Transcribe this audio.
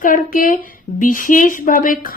বিশেষভাবে।